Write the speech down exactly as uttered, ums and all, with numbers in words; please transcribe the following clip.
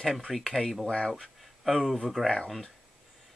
Temporary cable out overground.